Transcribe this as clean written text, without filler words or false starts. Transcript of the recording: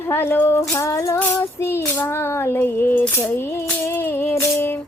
Hello hello શિવાલયે જઈએ રે.